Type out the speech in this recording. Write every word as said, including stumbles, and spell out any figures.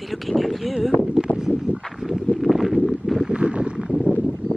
They're looking at you.